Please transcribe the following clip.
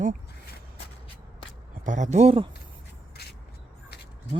Aparador.